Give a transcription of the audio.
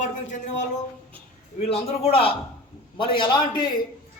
డిపార్ట్మెంట్కి చెందిన వాళ్ళు, వీళ్ళందరూ కూడా మళ్ళీ ఎలాంటి